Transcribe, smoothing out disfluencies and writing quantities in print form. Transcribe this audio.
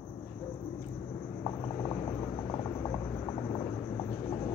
(no speech)